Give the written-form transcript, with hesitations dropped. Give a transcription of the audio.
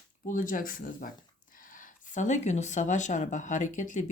Bulacaksınız bak. Salı günü savaş araba hareketli.